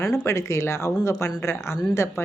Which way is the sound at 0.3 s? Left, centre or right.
Left.